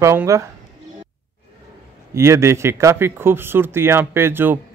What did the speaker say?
पाऊंगा। ये देखिए काफ़ी खूबसूरत यहाँ पे जो।